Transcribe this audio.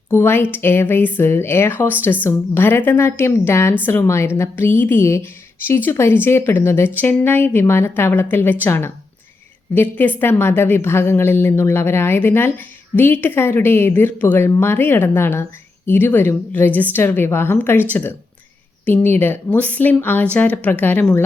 Kuwait എയർവേസിൽ air ഹോസ്റ്റസും Bharatanatyam ഡാൻസറുമായിരുന്ന പ്രീതിയെ Shiju പരിചയപ്പെടുന്നത് ചെന്നൈ വിമാനത്താവളത്തിൽ വെച്ചാണ്. വ്യത്യസ്ത മതവിഭാഗങ്ങളിൽ നിന്നുള്ളവരായതിനാൽ വീട്ടുകാരുടെ എതിർപ്പുകൾ മറികടന്നാണ് ഇരുവരും രജിസ്റ്റർ വിവാഹം കഴിച്ചത്. പിന്നീട് മുസ്ലിം ആചാരപ്രകാരമുള്ള